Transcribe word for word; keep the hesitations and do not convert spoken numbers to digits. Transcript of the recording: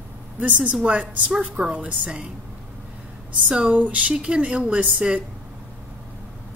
This is what Smurf Girl is saying. So she can elicit.